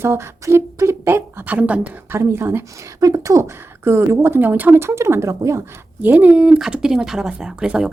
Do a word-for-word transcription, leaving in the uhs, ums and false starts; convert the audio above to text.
Flip flip bag, 아, 발음도 안 발음이 이상하네. Flip bag 투, 그 요거 같은 경우는 처음에 청주로 만들었고요. 얘는 가죽 디링을 달아봤어요. 그래서 여기.